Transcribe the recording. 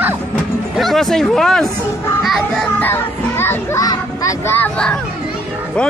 Ficou sem voz? Agora. Bom.